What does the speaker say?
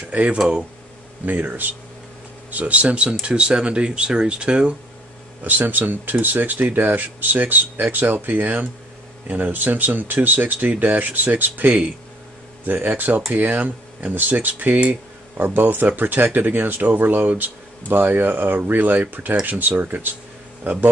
AVO meters. It's a Simpson 270 Series 2, a Simpson 260-6 XLPM, and a Simpson 260-6P. The XLPM and the 6P are both protected against overloads by relay protection circuits.